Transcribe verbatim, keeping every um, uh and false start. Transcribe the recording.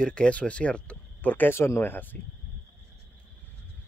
Que eso es cierto, porque eso no es así.